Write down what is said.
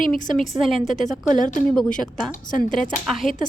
Premix mix झाल्यानंतर त्याचा colour तुम्ही बघू शकता, संत्र्याचा आहे.